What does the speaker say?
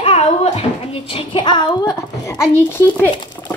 Out and you check it out and you keep it.